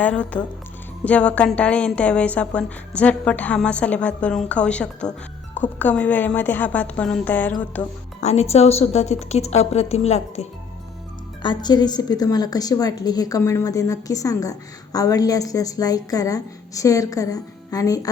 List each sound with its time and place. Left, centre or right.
0.0 s a woman's voice: centre
8.2 s a woman's voice: left
11.4 s a woman's voice: centre